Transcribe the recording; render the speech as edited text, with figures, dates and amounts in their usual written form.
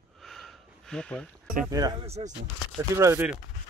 No puede. Sí, mira. Es fibra de vidrio.